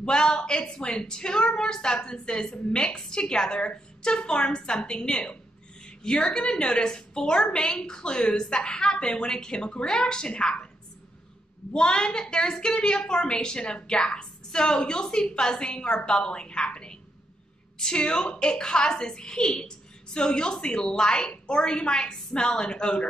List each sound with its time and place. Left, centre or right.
0.0 s a woman's voice: left
11.7 s a woman's voice: left